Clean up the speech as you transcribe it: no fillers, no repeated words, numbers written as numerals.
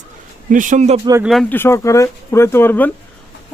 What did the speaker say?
নিঃসন্দেহে আপনারা গ্যারান্টি সহকারে উড়াইতে পারবেন।